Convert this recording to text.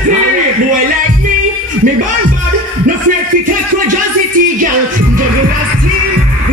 Boy like me, me born bad, no afraid fi take for John City girl. Juggler team.